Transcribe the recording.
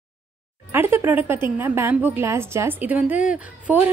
அடுத்த ப்ராடக்ட் பார்த்தீங்கன்னா bamboo class jars. இது வந்து 400.